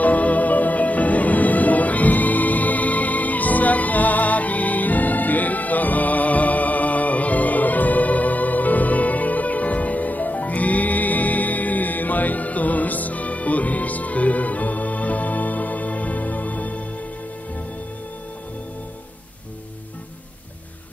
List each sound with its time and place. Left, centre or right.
0.0 s music: left